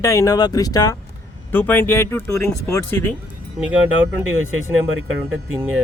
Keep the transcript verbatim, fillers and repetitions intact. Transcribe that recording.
Innova Crysta two point eight touring sports ఇది. మీకు ఏమైనా డౌట్ ఉంటే ఛాసిస్ నెంబర్ ఇక్కడ ఉంటుంది, దీని మీద.